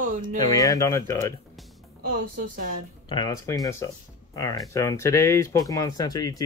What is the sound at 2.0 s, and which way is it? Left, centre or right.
Speech, right.